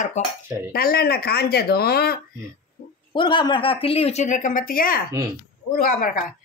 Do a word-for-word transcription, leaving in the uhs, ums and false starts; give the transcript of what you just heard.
இருக்கும். சரி. நல்லெண்ணெய் காஞ்சதும் ம். ஊறுகாய் மிளகா கிள்ளி வச்சுட்டு இருக்கேன் பார்த்தியா? ம். ஊறுகாய் மிளகா.